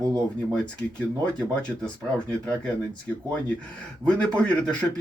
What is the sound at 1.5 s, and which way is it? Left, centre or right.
Speech, centre.